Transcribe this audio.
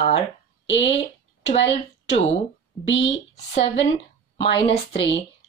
Are A 12 2, B 7 -3.